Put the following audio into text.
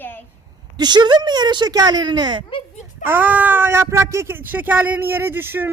Düşürdün mü yere şekerlerini? Aa, Yaprak şekerlerini yere düşürmüş.